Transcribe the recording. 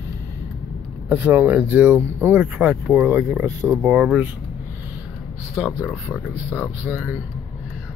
That's what I'm gonna do. I'm gonna cry poor like the rest of the barbers. Stop at a fucking stop sign.